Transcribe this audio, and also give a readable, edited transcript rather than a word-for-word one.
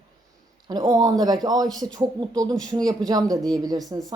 Hani o anda belki aa işte çok mutlu oldum şunu yapacağım da diyebilirsiniz.